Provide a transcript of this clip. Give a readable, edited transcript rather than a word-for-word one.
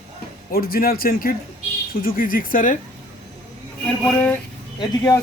Original চেনকিট Suzuki জিক্সারের। এরপরে এদিকে।